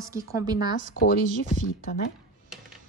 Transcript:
Conseguir combinar as cores de fita, né?